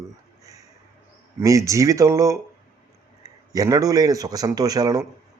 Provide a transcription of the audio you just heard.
మీ జీవితంలో ఎన్నడూ లేని సుఖ సంతోషాలను,